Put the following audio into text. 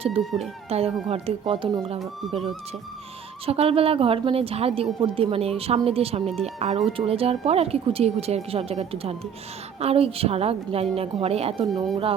দুপুরে, তাই দেখো ঘর থেকে কত নোংরা বেরোচ্ছে। সকালবেলা ঘর মানে ঝাড় দিই উপর দিয়ে, মানে সামনে দিয়ে সামনে দিয়ে, আর ও চলে যাওয়ার পর আর কি খুঁচিয়ে খুঁচিয়ে আর কি সব জায়গায় একটু ঝাড় দিই। আর ওই সারা জানি না ঘরে এত নোংরা।